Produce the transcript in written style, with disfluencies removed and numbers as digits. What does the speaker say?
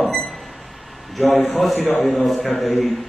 جای خاصی را احراز کرده اید.